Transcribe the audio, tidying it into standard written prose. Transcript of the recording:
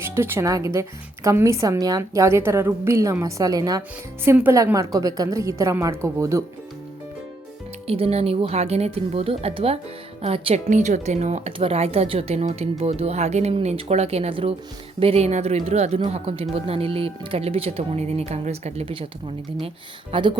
ಎಷ್ಟು ಚೆನ್ನಾಗಿದೆ. ಕಮ್ಮಿ ಸಮಯ, ಯಾವುದೇ ಥರ ರುಬ್ಬಿಲ್ಲ ಮಸಾಲೆನ. ಸಿಂಪಲಾಗಿ ಮಾಡ್ಕೋಬೇಕಂದ್ರೆ ಈ ಥರ ಮಾಡ್ಕೋಬೋದು. ಇದನ್ನು ನೀವು ಹಾಗೇ ತಿನ್ಬೋದು ಅಥವಾ ಚಟ್ನಿ ಜೊತೆನೋ ಅಥವಾ ರಾಯ್ತಾ ಜೊತೆನೋ ತಿನ್ಬೋದು. ಹಾಗೆ ನಿಮ್ಗೆ ನೆಂಚ್ಕೊಳ್ಳೋಕೆ ಏನಾದರೂ ಬೇರೆ ಏನಾದರೂ ಇದ್ದರೂ ಅದನ್ನು ಹಾಕೊಂಡು ತಿನ್ಬೋದು. ನಾನಿಲ್ಲಿ ಕಡಲೆಬೀಜ ತೊಗೊಂಡಿದ್ದೀನಿ, ಕಾಂಗ್ರೆಸ್ ಕಡಲೆಬೀಜ ತೊಗೊಂಡಿದ್ದೀನಿ. ಅದು.